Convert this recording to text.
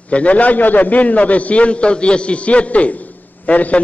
Que en el año de 1917 el